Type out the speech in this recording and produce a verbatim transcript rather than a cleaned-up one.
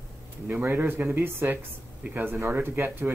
The numerator is going to be six, because in order to get to